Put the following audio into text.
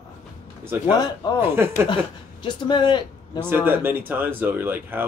He's like, what? Oh, just a minute. You said that many times though. You're like, how